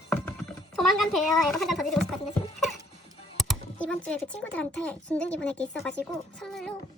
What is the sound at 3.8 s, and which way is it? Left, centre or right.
A woman's voice, centre.